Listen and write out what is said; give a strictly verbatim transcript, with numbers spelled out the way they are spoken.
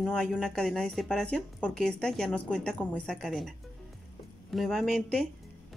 No hay una cadena de separación porque esta ya nos cuenta como esa cadena. Nuevamente.